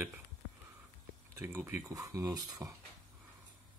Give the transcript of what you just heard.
Tych gupików mnóstwo.